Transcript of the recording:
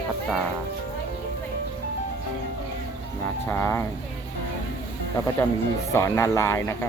พัตตา งาช้าง แล้วก็จะมีสอนนารายณ์นะครับ